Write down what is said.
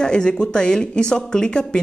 Executa ele e só clica apenas.